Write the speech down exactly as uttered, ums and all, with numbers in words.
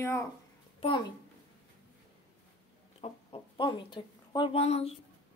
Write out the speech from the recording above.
A Pami. A, a Pamit, hogy hol van az?